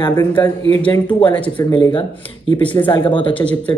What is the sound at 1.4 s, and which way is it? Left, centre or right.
Speech, centre.